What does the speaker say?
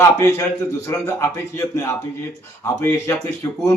अपयश आलं तर दुसऱ्यांदा अपयश येत नाही. अपयशातून शिकून.